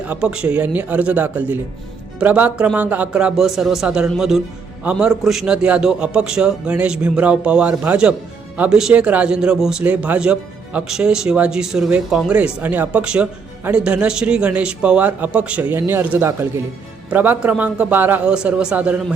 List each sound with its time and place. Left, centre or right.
0.1 s a man's voice: centre